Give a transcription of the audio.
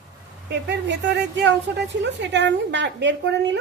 পেঁপের ভেতরের যে অংশটা ছিল সেটা আমি বের করে নিলাম।